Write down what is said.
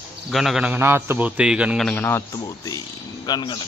गण गण गणात भोवते, गण गण गणात भोवते, गण गण.